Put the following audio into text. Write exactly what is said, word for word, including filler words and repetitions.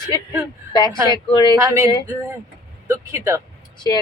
Bag shake করে আমি এসেছে। দুঃখিত। সে।